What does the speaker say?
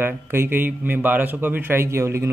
है। कहीं कहीं मैं 1200 का भी ट्राई किया हूँ, लेकिन।